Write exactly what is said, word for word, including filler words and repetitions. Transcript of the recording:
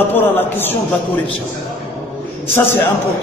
Rapport à la question de la corruption. Ça, c'est important.